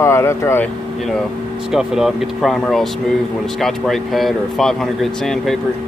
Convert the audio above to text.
Alright, after I, you know, scuff it up and get the primer all smooth with a Scotch-Brite pad or a 500 grit sandpaper,